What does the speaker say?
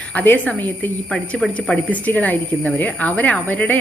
അതേ സമയത്ത് ഈ പഠിച്ച് പഠിച്ച് പഠിപ്പിസ്റ്റുകളായിരിക്കുന്നവർ അവരവരുടെ